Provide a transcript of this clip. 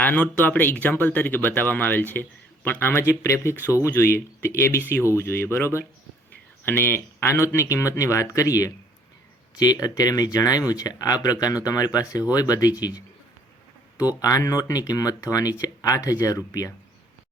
આ નોટ તો આપણે એક્ઝામ્પલ તરીકે બતાવવામાં આવેલ છે, પણ આમાં જે પ્રેફિક્સ હોવું જોઈએ તે એબીસી હોવું જોઈએ, બરોબર? અને આ નોટની કિંમતની વાત કરીએ, જે અત્યારે મેં જણાવ્યું છે, આ પ્રકારનું તમારી પાસે હોય બધી ચીજ, તો આ નોટની કિંમત થવાની છે 8000 રૂપિયા.